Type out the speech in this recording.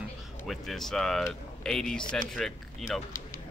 With this 80s centric, you know,